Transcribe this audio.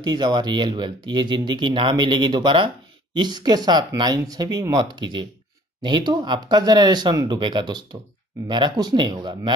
Is our real wealth. ये ज़िंदगी ना मिलेगी दोबारा, इसके साथ नाइंसाफी मत कीजिए, नहीं तो आपका जनरेशन डूबेगा दोस्तों, मेरा कुछ नहीं होगा।